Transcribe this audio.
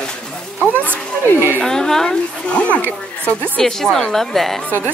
Oh, that's pretty. Uh-huh. Oh my god. So this is Yeah, she's gonna love that. So this.